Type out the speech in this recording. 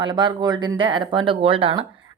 മലബാർ ഗോൾഡിന്റെ അരപ്പവന്റെ ഗോൾഡാണ്.